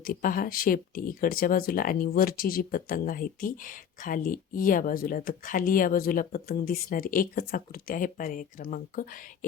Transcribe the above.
पहा, शेपटी इकडच्या बाजूला आणि वरची जी पतंग आहे ती खाली या बाजूला. तर खाली या बाजूला पतंग दिसणारी एकच आकृती आहे, पर्याय क्रमांक.